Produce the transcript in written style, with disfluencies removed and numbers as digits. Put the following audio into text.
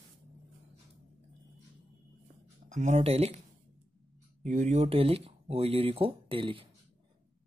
Ammonotelic, ureotelic व uricotelic.